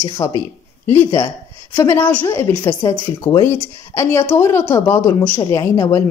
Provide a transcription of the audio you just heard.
الانتخابي. لذا فمن عجائب الفساد في الكويت أن يتورط بعض المشرعين.